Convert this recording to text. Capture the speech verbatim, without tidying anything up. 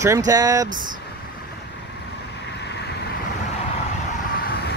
Trim tabs.